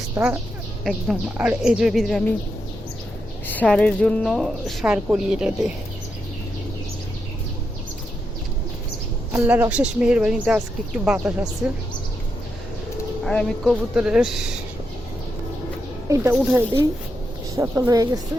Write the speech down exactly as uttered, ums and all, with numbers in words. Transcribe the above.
একদম। আর এটার ভিতরে আমি সারের জন্য সার করি এটাতে। আল্লাহর অশেষ মেহেরবানিতে আজকে একটু বাতাস আছে। আর আমি কবুতরের এটা উঠাই দিই, সকাল হয়ে গেছে।